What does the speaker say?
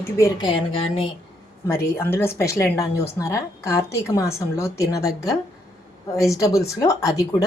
బీరకాయ అనగానే మరి అందులో స్పెషల్ ఏంటని చూస్తున్నారా? కార్తీక మాసంలో తినదగ్గ వెజిటబుల్స్లో అది కూడా.